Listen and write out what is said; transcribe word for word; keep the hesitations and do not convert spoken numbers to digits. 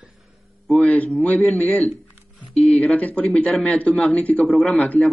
Pues muy bien, Miguel. Y gracias por invitarme a tu magnífico programa, Aquí la